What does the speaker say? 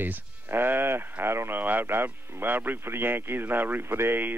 A's? I don't know. I root for the Yankees and I root for the A's.